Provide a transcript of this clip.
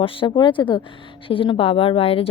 বর্ষা পড়েছে তো সেই জন্য বাবার বাইরে।